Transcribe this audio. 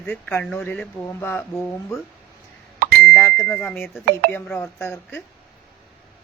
കണ്ണൂരിൽ ബോംബ് ഉണ്ടാക്കുന്ന സമയത്ത് CPM പ്രവർത്തകർക്ക്.